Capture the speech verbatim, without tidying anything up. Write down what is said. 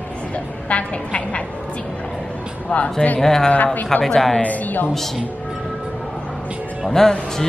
是的，大家可以看一下镜头，好不好？所以你看它咖啡在呼吸。好，那其实。